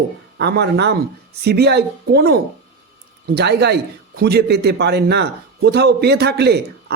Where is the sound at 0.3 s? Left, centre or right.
Right.